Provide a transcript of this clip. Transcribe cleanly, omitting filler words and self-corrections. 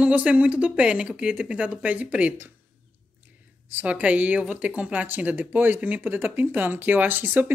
Não gostei muito do pé, né? Que eu queria ter pintado o pé de preto. Só que aí eu vou ter que comprar tinta depois pra mim poder tá pintando. Que eu acho que se eu